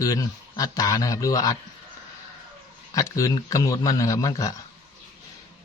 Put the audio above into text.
กินอัตรานะครับ หรือว่าอัดเกินกำหนดมันนะครับ มันก็